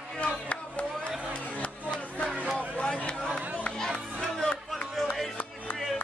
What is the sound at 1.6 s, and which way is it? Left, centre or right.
Music, left.